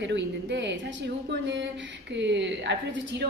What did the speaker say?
있는데 사실 요거는 그 알프레드.